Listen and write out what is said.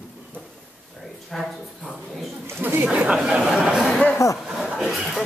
Very attractive combination.